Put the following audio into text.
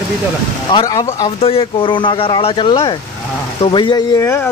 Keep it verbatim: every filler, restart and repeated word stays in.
और अब अब तो ये कोरोना का राड़ा चल रहा है, तो भैया ये है।